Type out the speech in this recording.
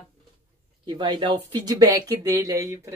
E vai dar o feedback dele aí pra